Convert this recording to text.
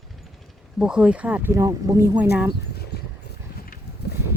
บ่เคยขาดพี่น้องบ่มีห้วยน้ำ